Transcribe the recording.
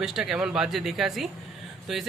বেসটা কেমন বাজছে দেখে আসি। তো এসে।